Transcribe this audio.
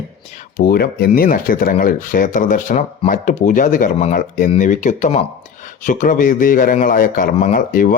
പൂരം എന്നീ നക്ഷത്രങ്ങളിൽ ക്ഷേത്രദർശനം, മറ്റു പൂജാതി കർമ്മങ്ങൾ എന്നിവയ്ക്കുത്തമം. ശുക്രപ്രീതികരങ്ങളായ കർമ്മങ്ങൾ ഇവ.